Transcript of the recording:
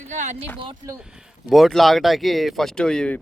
అన్ని బోట్లు ఆగటానికి ఫస్ట్.